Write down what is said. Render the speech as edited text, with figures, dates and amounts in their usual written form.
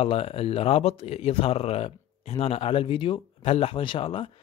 الله الرابط يظهر هنا أعلى الفيديو بهاللحظة إن شاء الله.